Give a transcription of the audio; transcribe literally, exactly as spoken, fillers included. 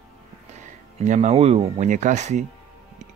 Mnyama huyu mwenye kasi.